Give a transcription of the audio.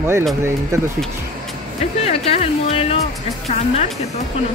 Modelos de Nintendo Switch. Este de acá es el modelo estándar que todos conocemos.